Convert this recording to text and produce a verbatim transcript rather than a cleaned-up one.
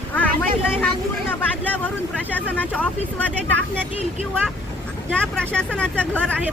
हा, महिला ह्या पूर्ण बादल्या भरून प्रशासनाच्या ऑफिसमध्ये टाकण्यात येईल किंवा ज्या प्रशासनाचं घर आहे.